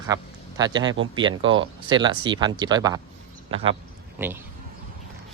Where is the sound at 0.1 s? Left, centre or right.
Centre.